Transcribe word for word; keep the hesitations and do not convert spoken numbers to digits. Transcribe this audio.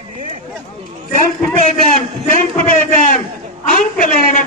Jump पे jump, jump पे jump, अंक लेने में।